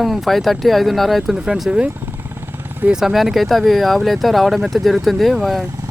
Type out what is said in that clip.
5:30, 5:30 అవుతుంది ఫ్రెండ్స్. ఇవి ఈ సమయానికి అయితే అవి ఆవులు అయితే రావడం అయితే జరుగుతుంది.